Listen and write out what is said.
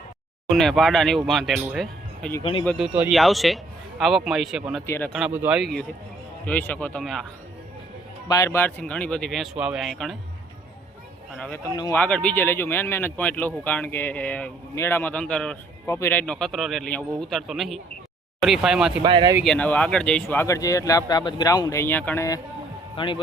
ને પાડા ને એવું બાંધેલું છે. હજી ઘણી બધું તો હજી આવશે, આવકમાં છે, પણ અત્યારે ઘણા બધું આવી ગયું છે. જોઈ શકો તમે, આ બહાર બહારથી ઘણી બધી ભેંસો આવે અહીં કણે. અને હવે તમને હું આગળ બીજે લેજો, મેન મેન જ પોઈન્ટ લઉં, કારણ કે મેળામાં તો અંદર કોપીરાઇટનો ખતરો રહે એટલે અહીંયા બહુ ઉતારતો નહીં. હરીફાઈમાંથી બહાર આવી ગયા ને હવે આગળ જઈશું. આગળ જઈએ એટલે આપણે આ બધું ગ્રાઉન્ડ છે, અહીંયા કણે ઘણી.